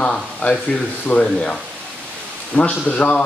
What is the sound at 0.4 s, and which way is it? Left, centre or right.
A man's voice, left.